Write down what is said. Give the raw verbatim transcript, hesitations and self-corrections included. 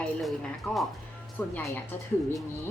ๆเลยนะ ก็ส่วนใหญ่อะจะถืออย่างนี้